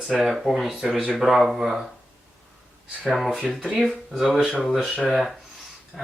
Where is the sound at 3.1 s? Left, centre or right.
Centre.